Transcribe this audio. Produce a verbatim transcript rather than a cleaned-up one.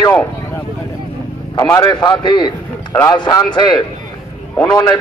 हमारे साथी राजस्थान से, उन्होंने।